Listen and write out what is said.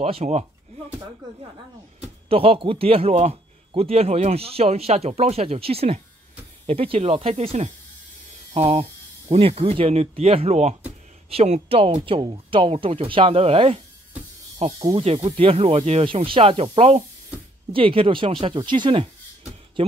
Xyoo, rau qhov kuv tiav hluas, kuv tiav hluas yog xyoo 74 75 xwb ne, es peb cia li los Thaib teb xwb ne. Ho kuv niag kwv ces nws tiav hluas xyoo 66 67 ntawd lauj. Ho kuv ces kuv tiav hluas ces yog xyoo 74, nce kiag rau xyoo 75 xwb ne. Ces